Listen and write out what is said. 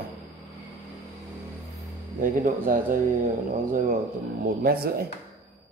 Đây, cái độ dài dây nó rơi vào tầm 1,5 mét.